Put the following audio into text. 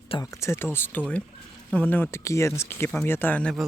Так, це Толстой. Вони от такі, я наскільки пам'ятаю, невеликі.